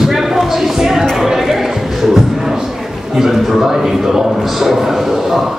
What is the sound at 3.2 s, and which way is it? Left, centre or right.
A man's voice, centre.